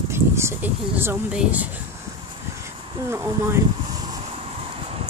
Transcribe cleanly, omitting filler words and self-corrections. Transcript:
PC zombies. Not on mine.